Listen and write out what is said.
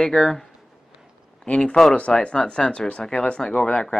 Bigger, meaning photosites, not sensors. Okay, let's not go over that crap.